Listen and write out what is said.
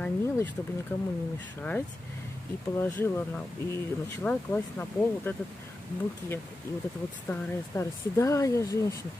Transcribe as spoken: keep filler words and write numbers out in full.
Чтобы никому не мешать, и положила на, и начала класть на пол вот этот букет. И вот эта вот старая, старая, седая женщина.